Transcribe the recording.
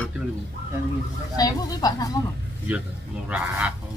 1000 kuwi, Pak, sakmono. Iya ta, murah.